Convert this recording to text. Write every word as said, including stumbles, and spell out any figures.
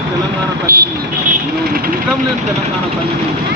తెలంగాణ తల్లిని, ఈరోజు కిరీటం లేని తెలంగాణ తల్లిని.